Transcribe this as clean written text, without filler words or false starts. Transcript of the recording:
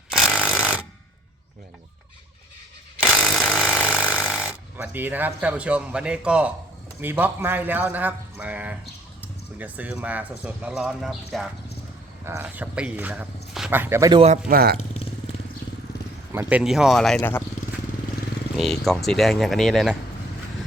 สวัสดีนะครับท่านผู้ชมวันนี้ก็มีบล็อกมาอีกแล้วนะครับ มา เพิ่งจะซื้อมาสดๆร้อนๆนะครับจาก Shopee นะครับไปเดี๋ยวไปดูครับว่า มันเป็นยี่ห้ออะไรนะครับ นี่กล่องสีแดงอย่างนี้เลยนะ